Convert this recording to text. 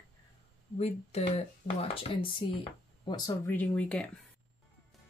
With the watch and see what sort of reading we get.